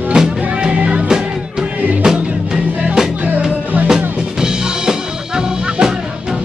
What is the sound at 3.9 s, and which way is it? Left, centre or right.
Music, centre.